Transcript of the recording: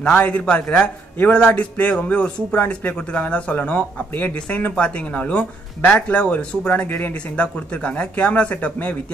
நான் எதிர்பார்க்கிற இவ்வளோதான் டிஸ்பிளே. ரொம்ப ஒரு சூப்பரான டிஸ்பிளே கொடுத்துருக்காங்க தான் சொல்லணும். அப்படியே டிசைன் பார்த்தீங்கன்னாலும் பேக்கில் ஒரு சூப்பரான கிரேடியன் டிசைன் தான் கொடுத்துருக்காங்க. கேமரா செட்டப்புமே.